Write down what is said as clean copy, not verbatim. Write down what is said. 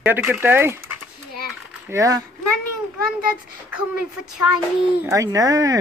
You had a good day? Yeah. Yeah? Mummy and Grandad's coming for Chinese. I know.